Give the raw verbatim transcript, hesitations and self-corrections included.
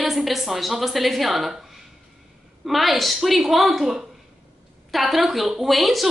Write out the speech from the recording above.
Impressões, não vou ser leviana. Mas, por enquanto, tá tranquilo. O Angel.